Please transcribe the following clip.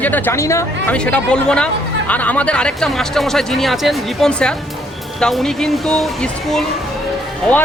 যেটা জানি না আমি সেটা বলবো না। আর আমাদের আরেকটা মাস্টারমশাই যিনি আছেন রিপন স্যার, তা উনি কিন্তু স্কুল হওয়ার।